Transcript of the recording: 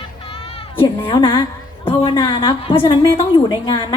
เขียนแล้วนะ ภาวนานะ เพราะฉะนั้นแม่ต้องอยู่ในงานนะ